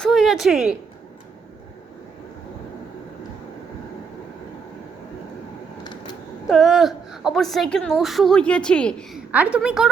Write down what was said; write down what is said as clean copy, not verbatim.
হয়ে গেছে। আমার সাইকেল নষ্ট হয়ে গেছে। আর তুমি করো।